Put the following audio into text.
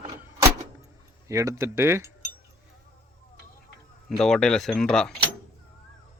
எடுத்துட்டு இந்த ஓட்டையில் சென்றா.